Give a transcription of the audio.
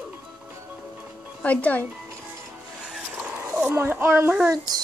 I died. Oh, my arm hurts.